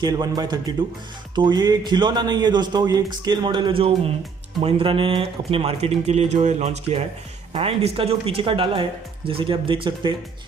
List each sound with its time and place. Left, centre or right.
0.0 s a man's voice: centre